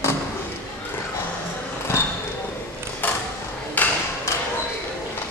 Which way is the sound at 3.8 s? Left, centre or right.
Left.